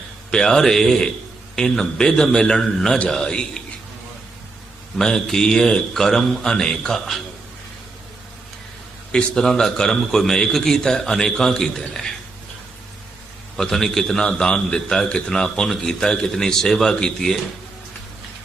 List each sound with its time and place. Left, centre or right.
0.3 s a man's voice: centre
4.9 s a man's voice: centre
9.1 s a man's voice: centre
13.6 s a man's voice: centre